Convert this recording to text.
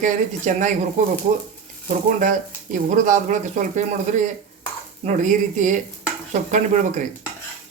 ಈ ರೀತಿ ಚೆನ್ನಾಗಿ ಹುರ್ಕೋಬೇಕು. ಹುರ್ಕೊಂಡು ಈಗ ಹುರಿದಾದ ಬಳಿಕ ಸ್ವಲ್ಪ ಏನು ಮಾಡೋದು ರೀ, ನೋಡಿರಿ, ಈ ರೀತಿ ಸ್ವಲ್ಪ ಕಣ್ಣು ಬೀಳ್ಬೇಕು ರೀ.